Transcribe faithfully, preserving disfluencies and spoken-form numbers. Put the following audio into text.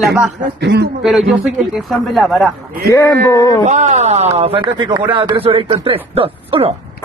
La baja, pero yo soy el que zambe la baraja. ¡Tiempo! ¡Wow! Fantástico jurado, tenés su veredicto en tres, dos, uno.